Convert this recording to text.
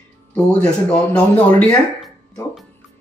तो जैसे डाउन में ऑलरेडी है तो।